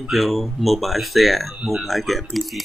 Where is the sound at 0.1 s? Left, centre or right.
Centre.